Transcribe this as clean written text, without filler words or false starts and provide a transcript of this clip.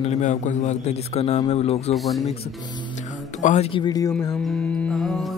में आपका स्वागत है जिसका नाम है vlogs of one mix. तो आज की वीडियो में हम।